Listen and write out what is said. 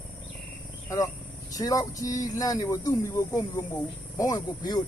အဲ့တော့ခြေတော့အကြီးလှမ်းနေဖို့သူ့မိဖို့ကိုယ့်မိဖို့မဟုတ်ဘူး။မောင်းဝင်ကိုဘေးကို။